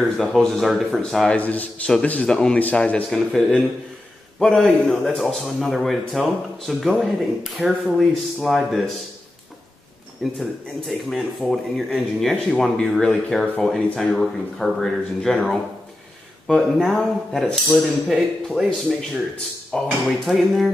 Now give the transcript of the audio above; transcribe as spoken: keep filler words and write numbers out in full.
The hoses are different sizes, so this is the only size that's gonna fit in. But, uh, you know, that's also another way to tell. So go ahead and carefully slide this into the intake manifold in your engine. You actually wanna be really careful anytime you're working with carburetors in general. But now that it's slid in place, make sure it's all the way tight in there.